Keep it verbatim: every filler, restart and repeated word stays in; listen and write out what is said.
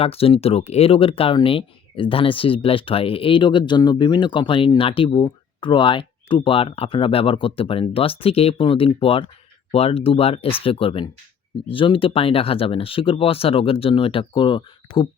জনিত রোগ, এই রোগের কারণে ধানের শীষ ব্লাস্ট হয়। এই রোগের জন্য বিভিন্ন কোম্পানির নাটিভো, ট্রয়, টুপার আপনারা ব্যবহার করতে পারেন। দশ থেকে পনেরো দিন পর পর দুবার স্প্রে করবেন। জমিতে পানি রাখা যাবে না। শিকড় পচা রোগের জন্য এটা খুব।